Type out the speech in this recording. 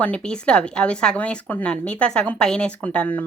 కొన్ని పీసులు అవి సగం వేసుకుంటున్నాను, మిగతా సగం పైన వేసుకుంటాను.